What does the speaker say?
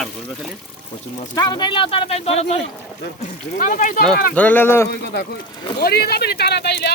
প্রচুর মাছ। তাড়াতাড়ি লাও, তাড়াতাড়ি ধরো, ধরো। তাড়াতাড়ি ধরো। ধরে লে। মরিয়ে যাবে রে, তাড়াতাড়ি।